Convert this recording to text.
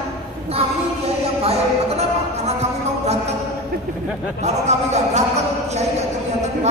Kami kiai yang baik. Kenapa? Karena kami mau datang. Kalau kami nggak datang, kiai nggak kelihatan.